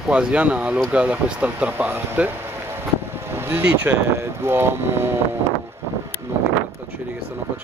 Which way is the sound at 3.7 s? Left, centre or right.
Right.